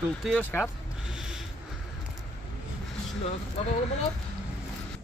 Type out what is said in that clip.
Cultuurschat. Sluit het maar allemaal op.